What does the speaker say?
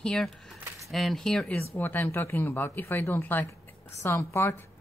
Here, and here is what I'm talking about. If I don't like some part,